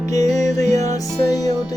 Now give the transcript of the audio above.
ပြေစရာစက်ရုပ်တ